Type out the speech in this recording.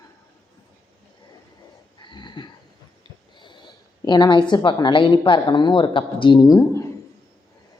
ஏன்னா மைசூர் பாக்கு நல்லா இனிப்பாக இருக்கணும்னு ஒரு கப் ஜீனி.